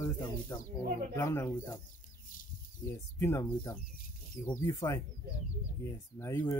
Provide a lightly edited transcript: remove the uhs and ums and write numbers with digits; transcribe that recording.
Harvest am with am or grind am with am. Yes, spin am with am. E go be fine. Yes, na yi wey.